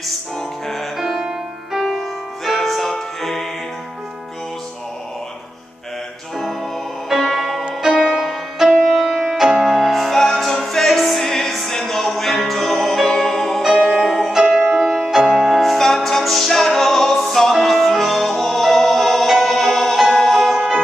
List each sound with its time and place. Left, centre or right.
0.7 s music: centre
6.3 s music: centre
14.6 s music: centre
14.9 s music: centre
20.5 s music: centre